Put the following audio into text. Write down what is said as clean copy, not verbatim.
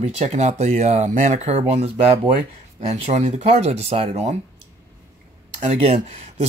Be checking out the mana curve on this bad boy and showing you the cards I decided on. And again, this